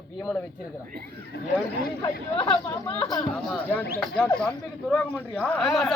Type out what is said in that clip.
பீமனை வச்சிருக்கிறான். ஏண்டி? ஐயோ மாமா. ஆமா. என் தம்பிக்கு துரோகம் பண்றியா? ஆமா.